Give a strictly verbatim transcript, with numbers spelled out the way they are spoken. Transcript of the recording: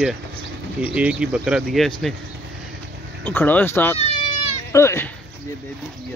ये एक ही बकरा दिया इसने। खड़ा है उस्ताद। ये बेबी।